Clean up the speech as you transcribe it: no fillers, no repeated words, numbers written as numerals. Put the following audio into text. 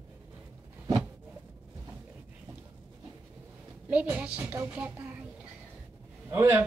Maybe I should go get mine. Oh yeah.